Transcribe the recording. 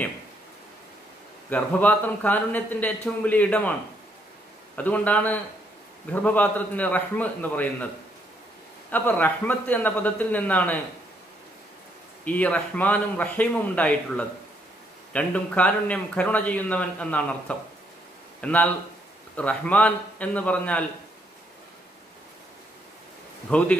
ഗർഭപാത്രം കാരുണ്യത്തിന്റെ ഏറ്റവും വലിയ ഇടമാണ്. അതുകൊണ്ടാണ് ഗർഭപാത്രത്തിന് റഹ്മ എന്ന് പറയുന്നത്. അപ്പൊ റഹ്മത്ത് എന്ന പദത്തിൽ നിന്നാണ് ഈ റഹ്മാനും റഹീമും ഉണ്ടായിട്ടുള്ളത്. രണ്ടും കാരുണ്യം, കരുണ ചെയ്യുന്നവൻ എന്നാണ് അർത്ഥം. എന്നാൽ റഹ്മാൻ എന്ന് പറഞ്ഞാൽ ഭൗതിക